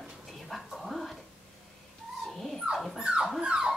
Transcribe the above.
Det var godt. Ja, det var godt.